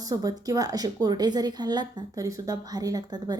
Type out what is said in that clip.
सोबत किंवा असे कोरडे जरी खाल्लात ना तरीसुद्धा भारी लागतात बरं.